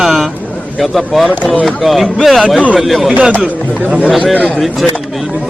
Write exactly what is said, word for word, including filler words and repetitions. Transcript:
గత పాలకుల యొక్క వైఫల్యం వల్ల బుడమేరు బ్రీచ్ అయింది.